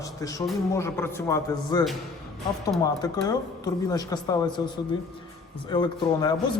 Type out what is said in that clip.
Бачите, що він може працювати з автоматикою, турбіночка ставиться сюди, з електронною, або з